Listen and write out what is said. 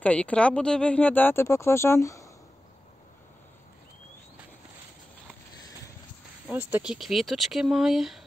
Ікра буде виглядати баклажан. Ось такі квіточки має.